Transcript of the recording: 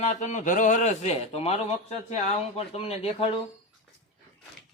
સનાતનનું ધરોહર જ છે. તો મારો મકસદ છે આ હું પણ તમને દેખાડું.